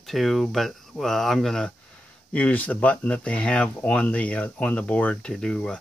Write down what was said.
to, but I'm going to use the button that they have on the board to do.